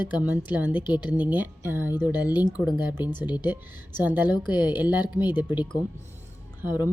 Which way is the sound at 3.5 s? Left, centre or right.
Centre.